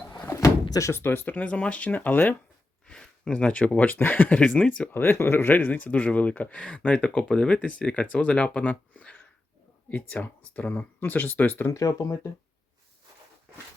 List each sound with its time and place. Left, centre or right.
0.3 s door: left
0.9 s speech: left
2.8 s a sound: centre
3.3 s speech: left
4.4 s speech: centre
4.9 s speech: left; by 9.1 s centre
10.2 s speech: left
11.7 s speech: left